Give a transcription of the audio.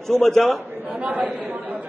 શું બચાવવા?